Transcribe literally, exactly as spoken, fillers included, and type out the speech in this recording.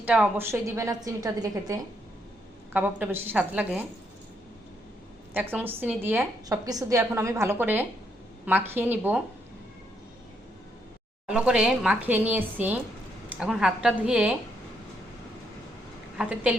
এটা অবশ্যই দিবেন, আর চিনিটা দিলে খেতে কাবাবটা বেশি স্বাদ লাগে। এক চামচ চিনি দিয়ে সব কিছু দিয়ে এখন আমি ভালো করে মাখিয়ে নিব। ভালো করে মাখিয়ে নিয়েছি। এখন হাতটা ধুয়ে হাতে তেল।